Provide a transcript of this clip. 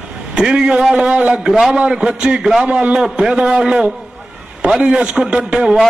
తిరిగి వాళ్ళ వాళ్ళ గ్రామానికి వచ్చి గ్రామాల్లో పేదవాళ్ళు పని చేసుకుంటుంటే.